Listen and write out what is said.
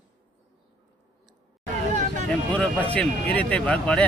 એમ પૂર્વ પશ્ચિમ એ રીતે ભાગ પાડ્યા.